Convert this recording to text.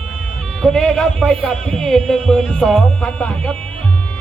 คนนี้ครับไปกลับที่ 12,000 บาทครับ